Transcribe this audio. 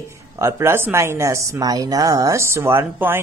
और plus minus minus 1.